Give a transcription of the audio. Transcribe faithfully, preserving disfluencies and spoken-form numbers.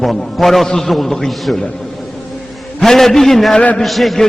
Parasız olduğu söyle. Hele bir gün eve bir şey.